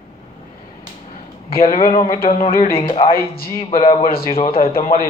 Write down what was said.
ગેલ્વેનોમીટરનું reading IG બરાબર 0 થાય. તમારી.